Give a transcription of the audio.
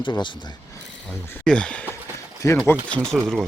쪽으로 왔습니다. 아이고, 예. 뒤에는 고기 큰 소리 들고.